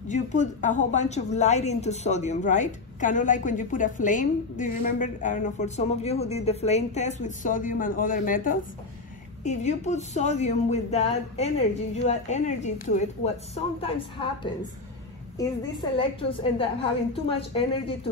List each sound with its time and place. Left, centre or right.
0.1 s a woman's voice: left
15.3 s a woman's voice: centre